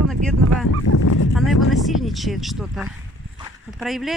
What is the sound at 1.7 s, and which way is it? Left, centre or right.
Speech, centre.